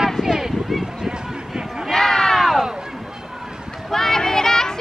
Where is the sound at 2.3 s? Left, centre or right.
Centre.